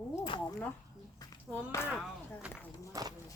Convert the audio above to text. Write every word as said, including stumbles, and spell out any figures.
โอ้หอมเนาะ หอมมาก ใช่หอมมากเลย